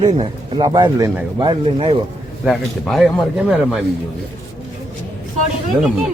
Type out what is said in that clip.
લઈને એટલે આ બહાર લઈને આવ્યો, બહાર લઈને આવ્યો એટલે આ કહે છે, ભાઈ, અમારે કેમેરામાં આવી ગયો છે. ધરમ.